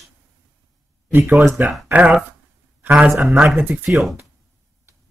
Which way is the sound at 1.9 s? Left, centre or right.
Right.